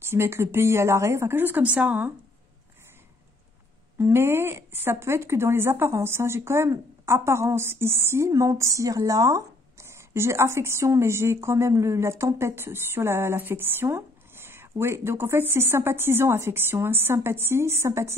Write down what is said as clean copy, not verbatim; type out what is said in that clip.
Qui mettent le pays à l'arrêt, enfin quelque chose comme ça. Hein. Mais ça peut être que dans les apparences. Hein. J'ai quand même apparence ici, mentir là. J'ai affection, mais j'ai quand même la tempête sur l'affection. Oui, donc en fait, c'est sympathisant, affection. Hein. Sympathie, sympathisant.